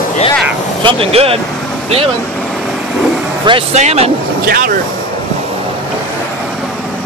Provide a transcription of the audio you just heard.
Yeah. Something good. Salmon. Fresh salmon. Chowder.